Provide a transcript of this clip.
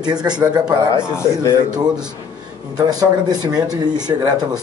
Certeza que a cidade vai parar com esses ídolos aí todos. Então é só agradecimento e ser grato a você.